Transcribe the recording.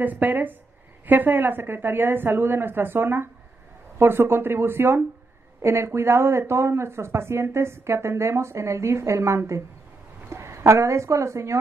Pérez, jefe de la Secretaría de Salud de nuestra zona, por su contribución en el cuidado de todos nuestros pacientes que atendemos en el DIF El Mante. Agradezco a los señores.